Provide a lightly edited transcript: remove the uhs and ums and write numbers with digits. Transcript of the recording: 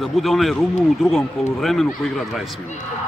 Da bude onaj Rumun u drugom poluvremenu koji igra 20 minuta.